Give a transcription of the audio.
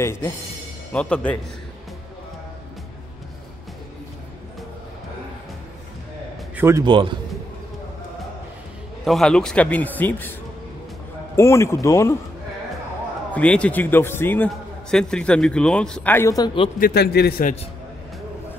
10, né? Nota 10. Show de bola. Então, Hilux cabine simples, único dono, cliente antigo da oficina, 130 mil quilômetros. Ah, e outro detalhe interessante.